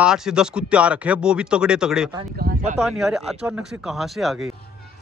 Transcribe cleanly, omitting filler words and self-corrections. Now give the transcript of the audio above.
8 से 10 कुत्ते आ रखे हैं, वो भी तगड़े तगड़े। पता नहीं यार अचानक से कहाँ से आ गए।